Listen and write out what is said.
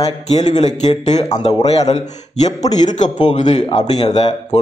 கேள்விகளை கேட்டு அந்த உரையாடல் எப்படி இருக்க போகுது அப்படிங்கிறத.